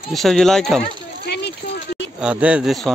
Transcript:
Yusuf, you like them? There's this one.